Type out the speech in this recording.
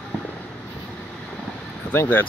I think that's